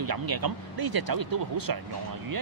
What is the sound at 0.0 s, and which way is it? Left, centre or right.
Speech, right.